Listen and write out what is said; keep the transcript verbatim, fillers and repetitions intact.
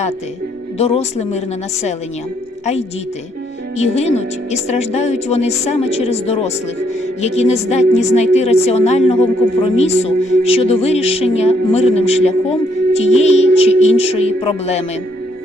Доросле мирне населення, а й діти. І гинуть, і страждають вони саме через дорослих, які не здатні знайти раціонального компромісу щодо вирішення мирним шляхом тієї чи іншої проблеми.